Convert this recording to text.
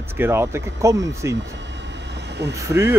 Jetzt gerade gekommen sind. Und früher.